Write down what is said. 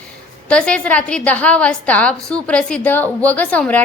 तसेच रात्री 10 वाजता सुप्रसिद्ध वगसम्राट.